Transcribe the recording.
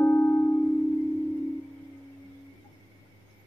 (no speech)